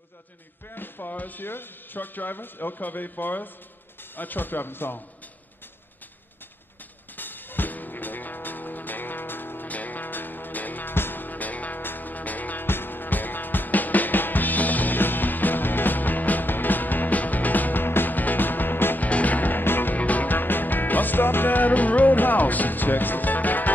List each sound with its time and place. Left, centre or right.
0.7 s speech: left
7.2 s music: left
12.6 s music: left
19.0 s music: left